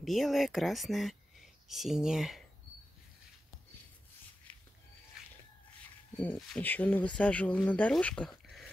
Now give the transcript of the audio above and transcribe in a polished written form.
Белая, красная, синяя. Еще навысаживала на дорожках.